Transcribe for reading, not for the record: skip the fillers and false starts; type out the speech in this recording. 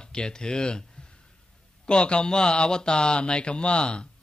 แก่เธอ ก็คำว่าอวตารในคำว่า